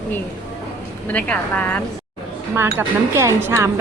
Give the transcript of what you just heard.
นี่ บรรยากาศร้าน มากับน้ำแกงชาม